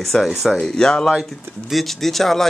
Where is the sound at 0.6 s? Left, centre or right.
Centre.